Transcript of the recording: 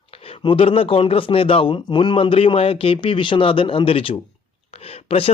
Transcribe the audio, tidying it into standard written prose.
മുതിർന്ന കോൺഗ്രസ് നേതാവും മുൻ മന്ത്രിയുമായ KP Viswanathan അന്തരിച്ചു.